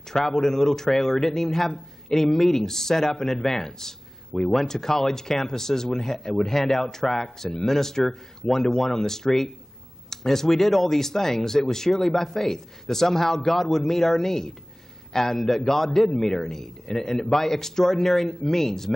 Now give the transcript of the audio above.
Traveled in a little trailer, didn't even have any meetings set up in advance. We went to college campuses, would hand out tracts and minister one-to-one on the street. As we did all these things, it was sheerly by faith that somehow God would meet our need. And God did meet our need, and by extraordinary means.